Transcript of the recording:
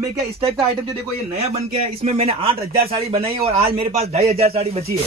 मैं क्या इस टाइप का आइटम जो देखो ये नया बन के आया, इसमें मैंने 8000 साड़ी बनाई और आज मेरे पास 2500 साड़ी बची है।